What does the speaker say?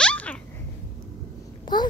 Well,